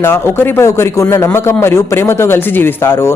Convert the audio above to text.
ఒకరిపై ఒకరికి ఉన్న నమ్మకం మరియు ప్రేమతో కలిసి జీవిస్తారు.